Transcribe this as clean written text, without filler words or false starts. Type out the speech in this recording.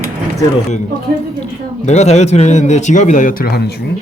제로. 내가 다이어트를 했는데 지갑이 다이어트를 하는 중.